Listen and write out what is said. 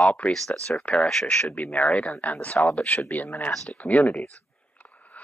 All priests that serve parishes should be married, and the celibate should be in monastic communities.